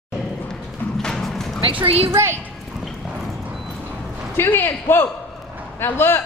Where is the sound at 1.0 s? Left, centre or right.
Centre.